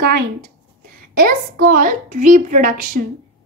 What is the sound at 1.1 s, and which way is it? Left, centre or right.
A woman's voice, right.